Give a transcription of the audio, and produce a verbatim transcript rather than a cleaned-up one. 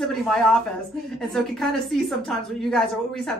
My office, and so can kind of see sometimes what you guys are always have.